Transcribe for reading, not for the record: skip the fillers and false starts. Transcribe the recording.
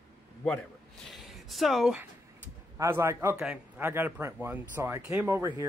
Whatever. So I was like, okay, I gotta print one. So I came over here.